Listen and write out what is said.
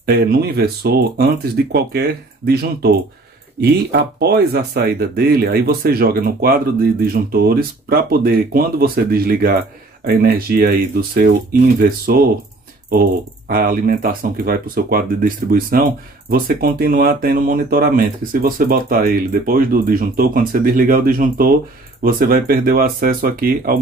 no inversor antes de qualquer disjuntor. E após a saída dele, aí você joga no quadro de disjuntores para poder, quando você desligar a energia aí do seu inversor, ou a alimentação que vai para o seu quadro de distribuição, você continuar tendo monitoramento. Que se você botar ele depois do disjuntor, quando você desligar o disjuntor, você vai perder o acesso aqui ao